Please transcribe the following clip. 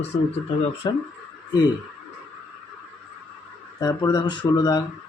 প্রশ্নের উত্তরটা হবে অপশান এ। তারপরে দেখো 16 দাগ।